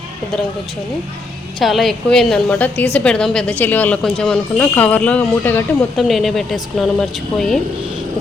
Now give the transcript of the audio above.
ఇద్దరం కూర్చొని. చాలా ఎక్కువైందనమాట. తీసి పెడదాం పెద్ద చెల్లి వాళ్ళ కొంచెం అనుకున్నా, కవర్లో మూట కట్టి మొత్తం నేనే పెట్టేసుకున్నాను మర్చిపోయి.